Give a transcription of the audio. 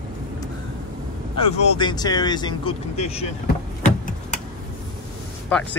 Overall, the interior is in good condition. Back seat.